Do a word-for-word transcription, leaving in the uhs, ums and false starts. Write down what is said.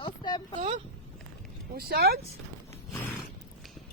Dostępu. Usiądź.